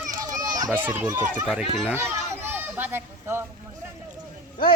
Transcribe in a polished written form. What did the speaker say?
বাসির গোল করতে পারে কিনা।